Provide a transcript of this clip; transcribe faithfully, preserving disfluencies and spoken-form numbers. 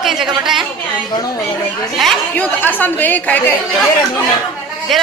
कहीं जगह बटा है? हैं? यूं तो आसान वे खाए के।